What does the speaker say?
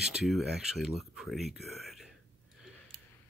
These two actually look pretty good.